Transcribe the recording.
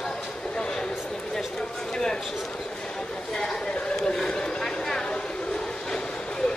Dobra, nic nie widać, tyłem wszystko.